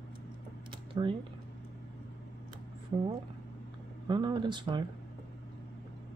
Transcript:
3, 4. Oh no, it is 5.